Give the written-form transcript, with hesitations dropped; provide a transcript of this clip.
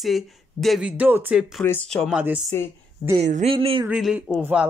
Say Davido take praise Chioma, they say they really, really over.